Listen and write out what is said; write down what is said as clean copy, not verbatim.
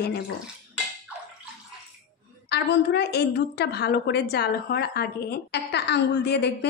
নেব। আর বন্ধুরা, এই দুধটা ভালো করে জাল হওয়ার আগে একটা আঙ্গুল দিয়ে দেখবেন।